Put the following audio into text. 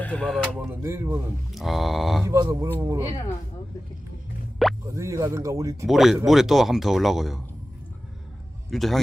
말하면 내일이면은 아. 이 집 와서 물어보면은 내일은 어디 가든가 우리 모레 또 한 번 더 올라고요. 유자 향이.